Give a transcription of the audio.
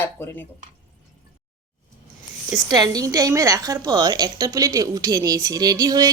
করে নেব। স্ট্যান্ডিং টাইমে রাখার পর একটা প্লেটে উঠিয়ে নিয়েছি। রেডি হয়ে।